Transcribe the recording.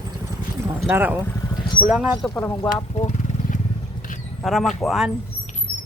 Oh, nara oh. Kulangan to para magwapo. Para makuan.